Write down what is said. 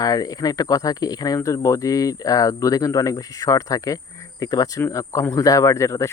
আর এখানে একটা কথা কি, এখানে কিন্তু বৌদির দুধে কিন্তু অনেক বেশি শর্ট থাকে। দেখতে পাচ্ছেন কমলদা আবার যেটাতে।